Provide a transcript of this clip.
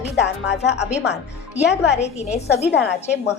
संविधान माझा अभिमान याद्वारे तिने संविधानाचे महत्त्व.